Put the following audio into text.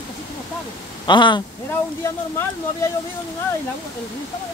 Así como estaba. Ajá. Era un día normal, no había llovido ni nada y el río estaba.